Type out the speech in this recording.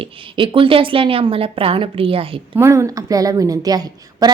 एकुलते असल्याने आम्हाला प्राणप्रिय आहेत, म्हणून आपल्याला विनंती आहे.